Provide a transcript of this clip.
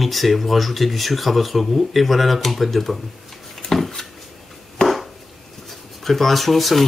Mixez, vous rajoutez du sucre à votre goût et voilà la compote de pommes. Préparation 5 minutes.